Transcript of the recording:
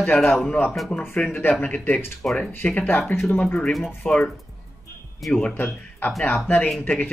যারা অন্য আপনার কোনো ফ্রেন্ড যদি আপনাকে টেক্সট করে, সেক্ষেত্রে আপনি শুধুমাত্র remove for you, অর্থাৎ আপনি আপনার এন্ড থেকে।